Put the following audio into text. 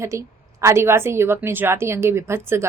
હતી. આદિવાસી યુવકની જાતિ અંગે બીભત્સ.